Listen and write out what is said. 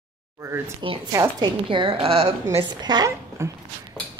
Words, Aunt's house taking care of Miss Pat.